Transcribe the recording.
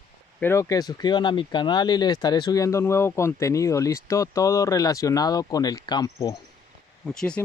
Espero que suscriban a mi canal y les estaré subiendo nuevo contenido, listo, todo relacionado con el campo. Muchísimas